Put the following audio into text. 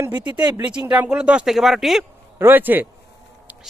ভিত্তিতে এই ব্লিচিং ড্রামগুলো 10 থেকে 12টি রয়েছে।